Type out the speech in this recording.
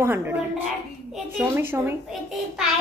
200 each. Show me, show me. It is.